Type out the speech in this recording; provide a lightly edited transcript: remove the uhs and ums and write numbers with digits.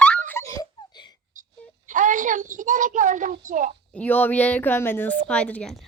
Öldüm. Bilerek öldüm ki. Yo, bilerek ölmedin. Spider geldi.